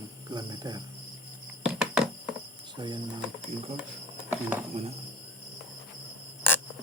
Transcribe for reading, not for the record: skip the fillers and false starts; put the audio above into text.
Kilometer. So yan mga king ko. Yan muna.